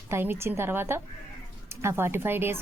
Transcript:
Time ఇచ్చిన తర్వాత ఆ 45 డేస్.